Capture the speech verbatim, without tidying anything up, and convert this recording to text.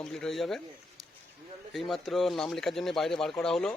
Complete হয়ে যাবে। এইমাত্র নাম লেখার জন্য বাইরে বার করা হলো।